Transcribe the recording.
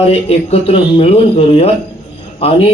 एकत्र मिळून करूयात आणि.